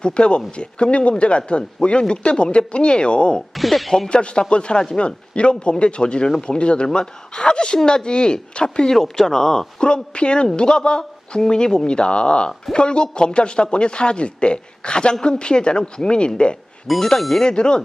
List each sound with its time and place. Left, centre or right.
0.0 s speech: left
3.5 s speech: centre
4.1 s speech: left
8.9 s speech: centre
9.8 s speech: left
17.2 s speech: centre
17.4 s speech: left